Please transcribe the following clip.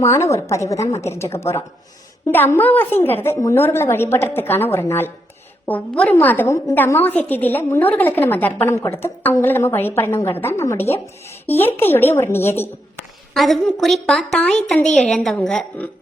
ஒரு பதிவு தான் நம்ம தெரிஞ்சுக்க போகிறோம். இந்த அமாவாசைங்கிறது முன்னோர்களை வழிபடுறதுக்கான ஒரு நாள். ஒவ்வொரு மாதமும் இந்த அமாவாசை திதியில முன்னோர்களுக்கு நம்ம தர்ப்பணம் கொடுத்து அவங்கள நம்ம வழிபடணுங்கிறது தான் நம்முடைய இயற்கையுடைய ஒரு நியதி. அதுவும் குறிப்பாக தாய் தந்தை இழந்தவங்க,